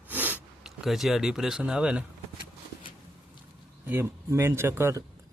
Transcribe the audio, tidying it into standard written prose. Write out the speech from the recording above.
કે જે આ ડિપ્રેશન આવે ને, એ મેન ચક્કર.